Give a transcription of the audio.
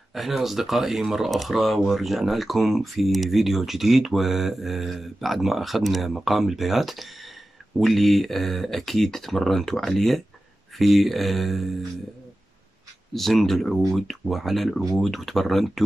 أهلا أصدقائي مرة أخرى، ورجعنا لكم في فيديو جديد. وبعد ما أخذنا مقام البيات واللي أكيد تمرنتوا عليه في زند العود وعلى العود وتمرنتوا.